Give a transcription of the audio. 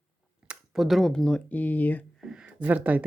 Подробно і звертайте.